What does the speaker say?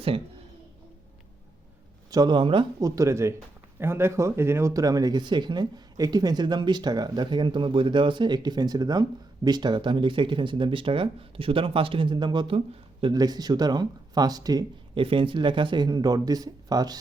চলো আমরা উত্তরে যাই। এখন দেখো, এই জন্য উত্তরে আমি লিখেছি এখানে একটি পেন্সিলের দাম 20 টাকা। দেখো, এখানে তোমার বইতে দেওয়া আছে একটি পেন্সিলের দাম 20 টাকা। তো আমি লিখছি একটি পেন্সিলের দাম 20 টাকা। তো সুতরাং পাঁচটি পেন্সিলের দাম কত? তো লিখছি সুতরাং পাঁচটি, এই পেন্সিল লেখা আছে, এখানে ডট দিছি, পাঁচ।